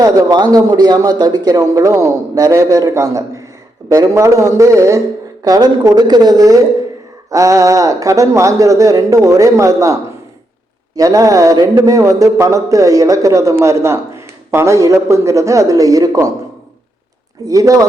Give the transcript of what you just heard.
அதை வாங்க முடியாமல் தவிக்கிறவங்களும் நிறைய பேர் இருக்காங்க. பெரும்பாலும் வந்து கடன் கொடுக்கறது, கடன் வாங்குறது ரெண்டும் ஒரே மாதிரி தான். ஏன்னா ரெண்டுமே வந்து பணத்தை இழக்கிறது மாதிரி தான். பண இழப்புங்கிறது அதில் இருக்கும். இதை.